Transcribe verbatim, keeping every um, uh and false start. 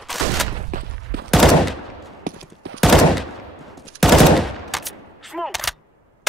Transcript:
Smoke.